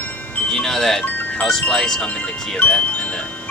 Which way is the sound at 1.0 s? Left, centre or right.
Left.